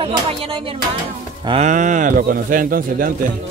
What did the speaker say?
El compañero de mi hermano. Ah, lo conocés entonces de antes.